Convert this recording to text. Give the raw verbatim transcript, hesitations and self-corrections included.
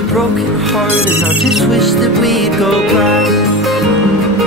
Broken heart, and I just wish that we'd go back.